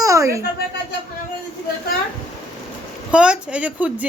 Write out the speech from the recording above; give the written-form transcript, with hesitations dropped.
ওই খোঁজ, এই যে খুঁজছে।